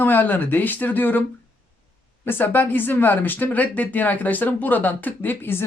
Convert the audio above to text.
Ayarlarını değiştir diyorum. Mesela ben izin vermiştim. Reddet diyen arkadaşlarım buradan tıklayıp izin